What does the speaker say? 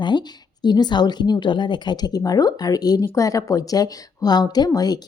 নাই, কিনো চাউলখিনি উতলা দেখাই থাকিম আৰু এনেকুৱা এটা পৰ্যায় হোৱাওঁতে মই।